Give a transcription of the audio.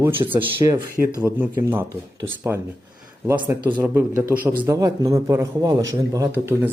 Получиться ще вхід в одну кімнату, тобто спальню. Власник то зробив для того, щоб здавати, але ми порахували, що він багато то не.